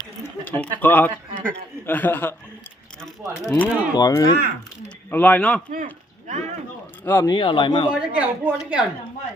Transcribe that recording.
ครับ กรอบ อร่อยเนาะ รอบนี้อร่อยมาก จะแก้ว พูดจะแก้ว